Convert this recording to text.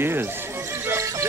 Years.